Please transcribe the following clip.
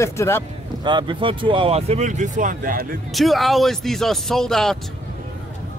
Lift it up. Before 2 hours, even this one, they are 2 hours, these are sold out.